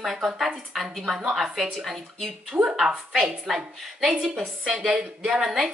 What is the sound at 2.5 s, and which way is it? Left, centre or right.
Speech, right.